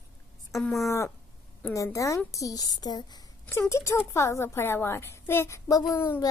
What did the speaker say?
Ama neden ki işte? Çünkü çok fazla para var ve babamın ve